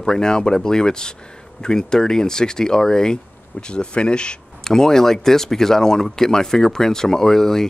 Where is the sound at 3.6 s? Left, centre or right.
Left.